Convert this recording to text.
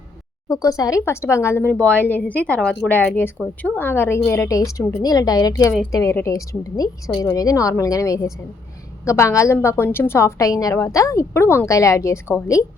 ఒక్కోసారి first బంగాళదుంపని boil చేసేసి తర్వాత కూడా యాడ్ చేసుకోవచ్చు. ఆ కర్రీకి వేరే టేస్ట్ ఉంటుంది, ఇలా డైరెక్ట్గా వేస్తే వేరే టేస్ట్ ఉంటుంది. సో ఈరోజు అయితే నార్మల్గానే వేసేసాను. ఇంకా బంగాళదుంప కొంచెం సాఫ్ట్ అయిన తర్వాత ఇప్పుడు వంకాయలు యాడ్ చేసుకోవాలి.